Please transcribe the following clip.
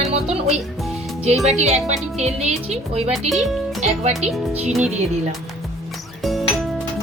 মতন ওই যেই বাটির এক বাটি তেল দিয়েছি ওই বাটিরই এক বাটি চিনি দিয়ে দিলাম।